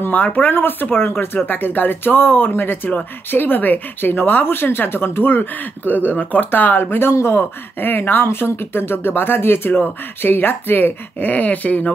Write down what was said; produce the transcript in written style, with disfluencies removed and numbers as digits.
মার পুরানো বস্ত্র পরণ করেছিল, তাকে গালে চড় মেরেছিল। সেইভাবে সেই নবাব হোসেন শাহ যখন ঢুল করতাল মৃদঙ্গ নাম সংকীর্তন যজ্ঞে বাধা দিয়েছিল, সেই রাত্রে সেই।